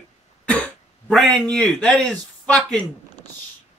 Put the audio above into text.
Brand new. That is fucking.